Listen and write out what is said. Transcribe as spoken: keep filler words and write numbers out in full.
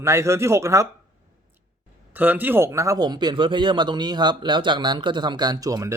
ใน turn ที่ หก นะครับ turn ที่ หก นะครับผมเปลี่ยน first player มาตรงนี้ครับ แล้วจากนั้นก็จะทำการจั่วเหมือนเดิม